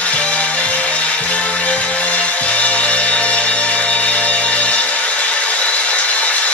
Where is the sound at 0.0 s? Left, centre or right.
Left.